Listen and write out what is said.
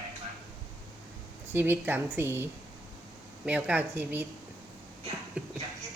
ชีวิตสามสี แมวเก้าชีวิต อย่างที่